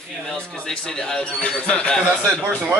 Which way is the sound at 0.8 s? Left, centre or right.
Centre.